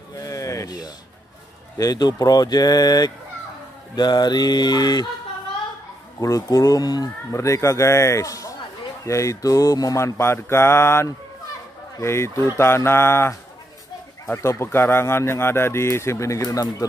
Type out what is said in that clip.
Guys, yaitu proyek dari Kurikulum Merdeka guys, yaitu memanfaatkan yaitu tanah atau pekarangan yang ada di SMP Negeri 6.